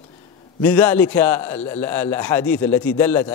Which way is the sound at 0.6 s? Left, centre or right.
Centre.